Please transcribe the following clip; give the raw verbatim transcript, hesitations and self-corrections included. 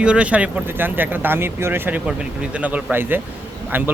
পিওরের শাড়ি পরতে চান, যে একটা দামি পিওরের শাড়ি পরবেন একটু রিজনেবল প্রাইসে, আমি।